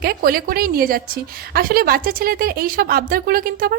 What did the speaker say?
কোলে করেই নিয়ে যাচ্ছি। আসলে বাচ্চা ছেলেদের এই সব আবদারগুলো কিন্তু আবার।